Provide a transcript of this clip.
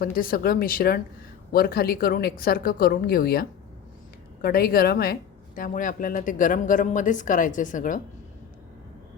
पण ते सगळं मिश्रण वरखाली करून एकसारखं करून घेऊया. कढई गरम आहे, त्यामुळे आपल्याला ते गरम गरममध्येच करायचं आहे सगळं.